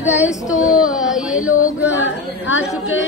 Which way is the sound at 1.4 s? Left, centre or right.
Left.